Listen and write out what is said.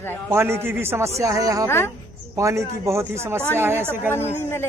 पानी की भी समस्या है यहाँ पर, पानी की बहुत ही समस्या है ऐसे गर्मी।